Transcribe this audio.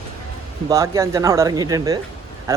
ബാക്കി 5 എണ്ണം അവിടെ ഇറങ്ങിയിട്ടുണ്ട്. അല്ല.